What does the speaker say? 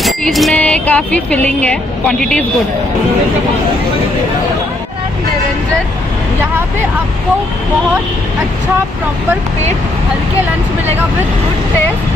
चीज़ में काफ़ी फिलिंग है, quantity is good. Niranjan, यहाँ पे आपको बहुत अच्छा प्रॉपर पेट भर के लंच मिलेगा with good test.